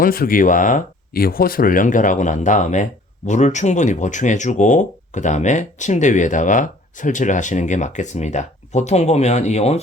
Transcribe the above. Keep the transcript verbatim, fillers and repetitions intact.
온수기와 이 호스를 연결하고 난 다음에 물을 충분히 보충해주고 그 다음에 침대 위에다가 설치를 하시는 게 맞겠습니다. 보통 보면 이 온수